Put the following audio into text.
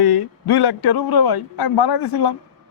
2 লাখ টাকার উপরে ভাই আমি বানাই দিছিলাম।